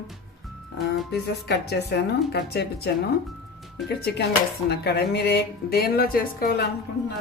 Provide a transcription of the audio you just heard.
Pieces cut చేశాను, cut చేయించాను. ఇక్కడ చికెన్ వేస్తున్నా. అక్కడ మీరు దేనిలో చేసుకోవాలనుకుంటున్నారు.